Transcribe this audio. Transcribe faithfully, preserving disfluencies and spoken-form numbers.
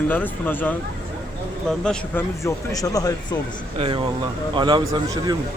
Sunacaklarında şüphemiz yoktur. İnşallah hayırlısı olur. Eyvallah. Ali abi, sen bir şey diyor musun?